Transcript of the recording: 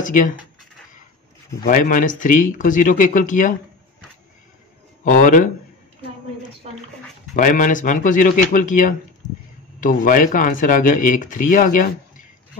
बच गया, y minus 3 को 0 के इक्वल किया और y minus 1 को 0 के इक्वल किया, तो y का आंसर आ गया 1 3 आ गया।